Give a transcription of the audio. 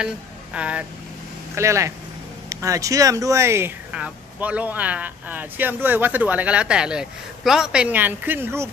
เขาเรียกอะไร เชื่อมด้วย บอโล เชื่อมด้วยวัสดุอะไรก็แล้วแต่เลย เพราะเป็นงานขึ้นรูป